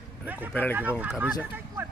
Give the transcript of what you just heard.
Recupera el equipo con camisa.